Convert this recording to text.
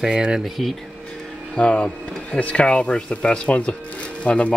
Fan and the heat. Xcaliber is the best ones on the